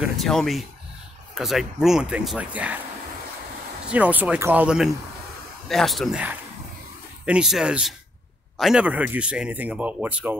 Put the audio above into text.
Going to tell me, because I ruin things like that. You know, so I called him and asked him that. And he says, I never heard you say anything about what's going